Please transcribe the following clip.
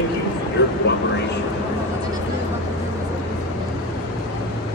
Thank you for your cooperation.